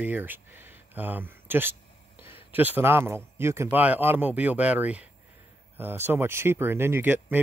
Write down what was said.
Years. Just phenomenal. You can buy an automobile battery so much cheaper, and then you get maybe